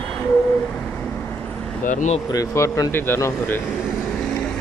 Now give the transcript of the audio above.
Dharmapuri 420 Dharmapuri.